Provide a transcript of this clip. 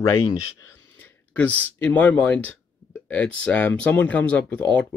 Range. Because in my mind, it's someone comes up with artwork.